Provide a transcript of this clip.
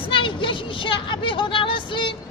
Znají Ježíše, aby ho nalezli.